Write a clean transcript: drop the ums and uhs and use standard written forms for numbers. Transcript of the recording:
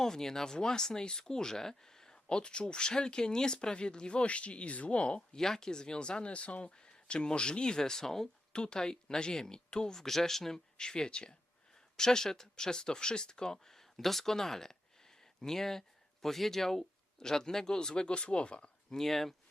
Na własnej skórze odczuł wszelkie niesprawiedliwości i zło, jakie związane są, czy możliwe są tutaj na ziemi, tu w grzesznym świecie. Przeszedł przez to wszystko doskonale. Nie powiedział żadnego złego słowa, nie